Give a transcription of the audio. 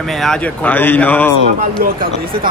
Medallo de Colombia. Ay, no. Esta es la más loca, güey. Este